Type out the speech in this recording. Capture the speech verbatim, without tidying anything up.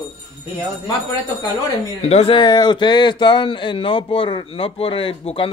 Sí, yo sí. Más por estos calores, miren. Entonces, ustedes están eh, no por, no por eh, buscando.